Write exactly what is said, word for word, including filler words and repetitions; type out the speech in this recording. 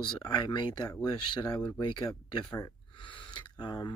I made that wish that I would wake up different. Um,